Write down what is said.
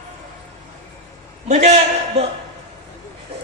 म्हणजे.